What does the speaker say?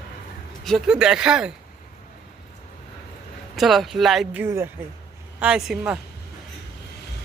এসব কেউ দেখায়? চলো লাইভ ভিউ দেখাই। আয় সিম্বা।